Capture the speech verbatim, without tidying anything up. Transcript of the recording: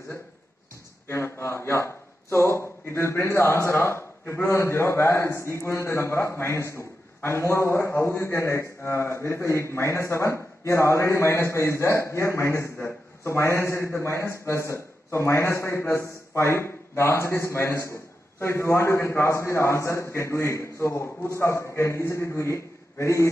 Is it? Came up, uh, yeah. So it will print the answer of triple one zero where is equal to the number of minus two. And moreover, how you can uh, verify it? Minus seven, here already minus five is there, here minus is there. So minus into minus plus. So minus five plus five, the answer is minus two. So if you want, you can cross the answer, you can do it. So two steps you can easily do it, very easy.